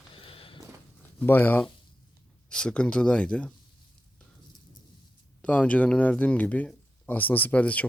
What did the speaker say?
Bayağı sıkıntıdaydı. Daha önceden önerdiğim gibi aslında ısı perdesi çok.